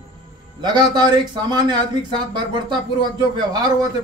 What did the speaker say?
लगातार एक सामान्य आदमी के साथ बर्बरता पूर्वक जो व्यवहार होवत हे।